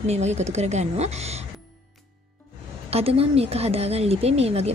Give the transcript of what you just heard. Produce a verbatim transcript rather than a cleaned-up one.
මේ වගේ එකතු කරගන්නවා. අද මම මේක හදාගන්න ලිපේ මේ වගේ.